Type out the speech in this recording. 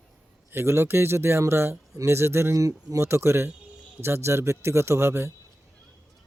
এগুলোকেই যদি আমরা নিজেদের মতো করে যার যার ব্যক্তিগতভাবে।